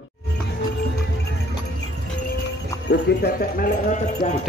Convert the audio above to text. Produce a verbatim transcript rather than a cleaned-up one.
Ugi tetek melek kedah.